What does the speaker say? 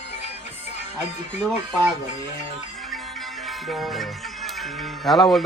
आज जिंकलो बघ 5000. एक, दोन, तीन. त्याला बोलतो.